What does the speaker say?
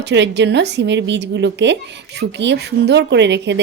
বছরের জন্য সিমের বীজগুলোকে শুকিয়ে সুন্দর করে রেখে।